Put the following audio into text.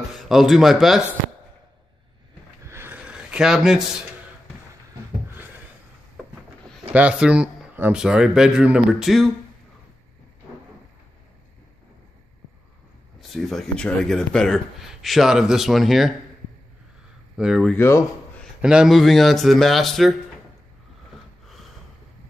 I'll do my best. Cabinets, bathroom, I'm sorry, bedroom number 2. Let's see if I can try to get a better shot of this one here. There we go. And now moving on to the master.